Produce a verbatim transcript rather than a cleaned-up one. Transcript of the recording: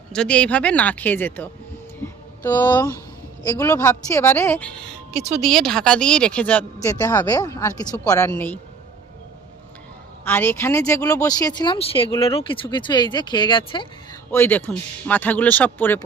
যদি এইভাবে না খেয়ে যেত। তো এগুলো ভাবছি এবারে কিছু দিয়ে ঢাকা দিয়ে রেখে যেতে হবে, আর কিছু করার নেই। আর এখানে যেগুলো বসিয়েছিলাম সেগুলোরও কিছু কিছু এই যে খেয়ে গেছে, ওই দেখুন মাথাগুলো সব পড়ে।